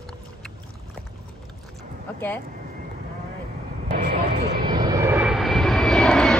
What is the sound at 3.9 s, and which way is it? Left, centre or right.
Vehicle, right.